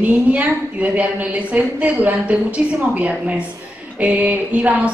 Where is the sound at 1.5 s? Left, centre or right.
Right.